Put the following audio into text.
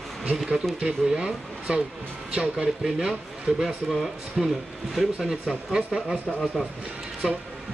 Judecătorul trebuia, sau cel care primea, trebuia să vă spună, trebuie să anexați asta, asta, asta, asta. Sau